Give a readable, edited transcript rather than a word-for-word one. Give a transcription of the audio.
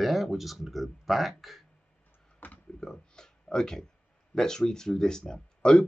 There, we're just going to go back. There we go. Okay, let's read through this now.